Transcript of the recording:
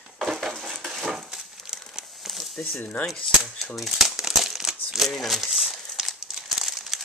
This is nice, actually. It's very nice.